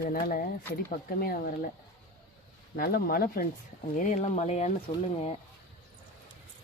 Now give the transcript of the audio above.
அதனால் செடி பக்கமே நான் வரலை. நல்ல மழை ஃப்ரெண்ட்ஸ். உங்கள் ஏரியாலாம் மழையான்னு சொல்லுங்கள்.